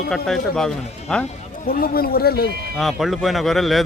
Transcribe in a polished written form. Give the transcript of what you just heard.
కట్ట అయితే బాగుంది. పళ్ళు పోయిన గొర్రె లేదు. పళ్ళు పోయిన గొర్రెలు లేదు.